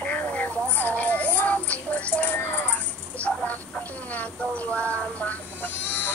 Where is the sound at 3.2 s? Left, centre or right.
Left.